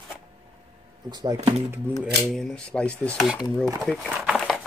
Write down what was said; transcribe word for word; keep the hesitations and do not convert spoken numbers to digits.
Looks like we need the blue alien. Let's slice this open real quick.